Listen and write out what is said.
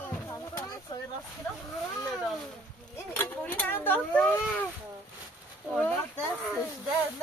این گوری انداختم. دستش درد.